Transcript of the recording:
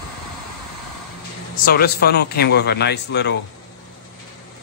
So this funnel came with a nice little